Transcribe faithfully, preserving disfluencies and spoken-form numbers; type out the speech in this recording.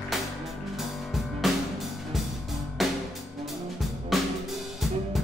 (no speech)